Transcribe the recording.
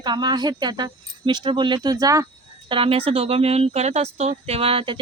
कामं आहेत ते आता मिस्टर बोलले तू जा, तर आम्ही असं दोघं मिळून करत असतो. तेव्हा त्याच्या.